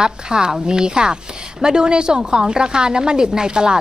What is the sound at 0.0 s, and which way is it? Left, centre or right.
A woman's voice, right.